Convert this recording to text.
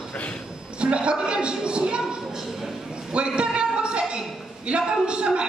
في الحرية الجنسية ويتبع الوسائل. إلى كان المجتمع.